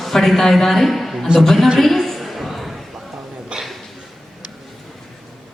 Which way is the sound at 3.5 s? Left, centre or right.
Right.